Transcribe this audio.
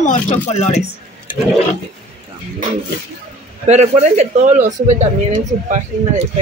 Como 8 colores. Pero recuerden que todo lo sube también en su página de